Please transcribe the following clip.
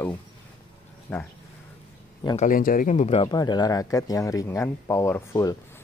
Nah, yang kalian cari kan beberapa adalah raket yang ringan, powerful.